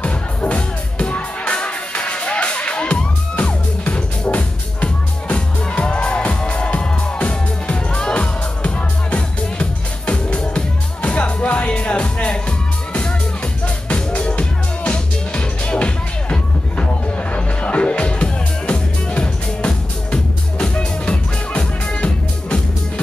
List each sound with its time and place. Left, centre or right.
0.0 s music: left